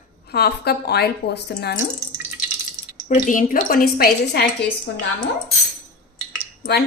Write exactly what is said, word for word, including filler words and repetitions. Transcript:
Half cup oil పోస్తున్నాను. ఇప్పుడు దీంట్లో కొన్ని స్పైసెస్ యాడ్ చేసుకుందాము. వన్.